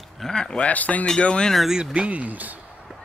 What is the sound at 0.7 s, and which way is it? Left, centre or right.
Speech, left.